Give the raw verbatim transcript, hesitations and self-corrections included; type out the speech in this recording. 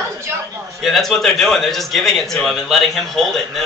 Yeah, that's what they're doing. They're just giving it to him and letting him hold it. And then